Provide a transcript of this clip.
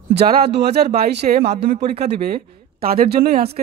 যারা 2022-এ মাধ্যমিক পরীক্ষা দিবে তাদের জন্যই আজকে।